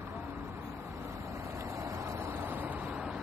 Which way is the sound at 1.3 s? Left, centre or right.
Right.